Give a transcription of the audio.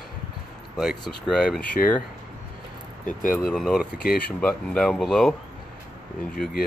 Like, subscribe, and share. Hit that little notification button down below, and you'll get